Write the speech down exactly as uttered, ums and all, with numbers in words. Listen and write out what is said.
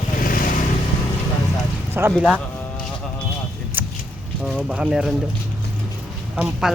Sa kabila? Ah, Oo, baka meron doon. Ampal.